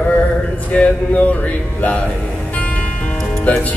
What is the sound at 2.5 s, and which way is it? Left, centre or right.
Music, left.